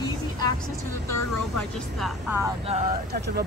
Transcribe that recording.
Easy access to the third row by just the touch of a